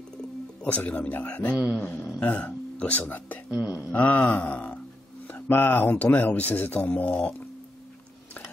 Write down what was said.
お酒飲みながらね。うん。ごちそうになって。うん。まあ、ほんとね、小渕先生とも。